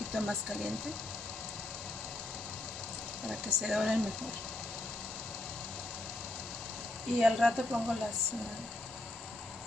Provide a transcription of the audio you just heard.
Poquito más caliente para que se doren mejor. Y al rato pongo las.